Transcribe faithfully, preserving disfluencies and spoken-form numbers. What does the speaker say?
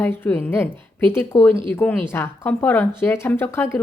할 수 있는 비트코인 이천이십사 컨퍼런스에 참석하기로.